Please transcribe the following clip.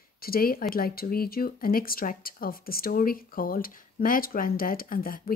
Today I'd like to read you an extract of the story called Mad Grandad and the